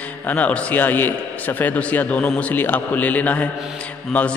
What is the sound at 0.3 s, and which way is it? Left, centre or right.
A man's voice, centre.